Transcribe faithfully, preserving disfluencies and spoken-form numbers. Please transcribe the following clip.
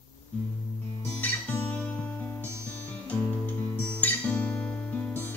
(no speech)